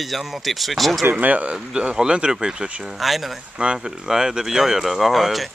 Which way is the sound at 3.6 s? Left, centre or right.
Centre.